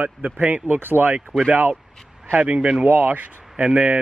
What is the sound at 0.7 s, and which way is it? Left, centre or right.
Speech, right.